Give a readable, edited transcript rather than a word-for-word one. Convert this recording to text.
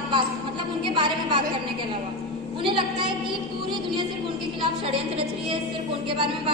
बात, मतलब उनके बारे में बात करने के अलावा। उन्हें लगता है कि पूरी दुनिया सिर्फ उनके खिलाफ षड्यंत्र रच रही है, सिर्फ उनके बारे में।